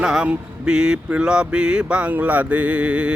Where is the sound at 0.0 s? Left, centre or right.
Centre.